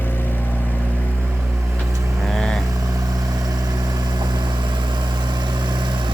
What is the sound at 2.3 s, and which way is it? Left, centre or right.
Vehicle, centre.